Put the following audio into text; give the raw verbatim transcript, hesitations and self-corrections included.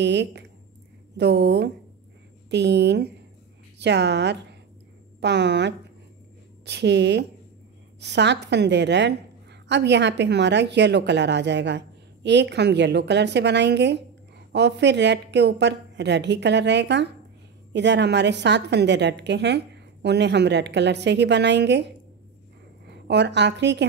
एक, दो, तीन, चार, पाँच, छः, सात फंदे रेड। अब यहाँ पे हमारा येलो कलर आ जाएगा। एक हम येलो कलर से बनाएंगे और फिर रेड के ऊपर रेड ही कलर रहेगा। इधर हमारे सात फंदे रेड के हैं, उन्हें हम रेड कलर से ही बनाएंगे। और आखिरी के।